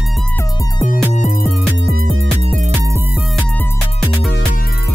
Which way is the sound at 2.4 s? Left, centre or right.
Right.